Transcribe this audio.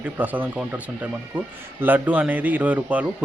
ప్రసాదం కౌంటర్స్ ఉంటాయి మనకు. లడ్డు అనేది 20 రూపాయలు.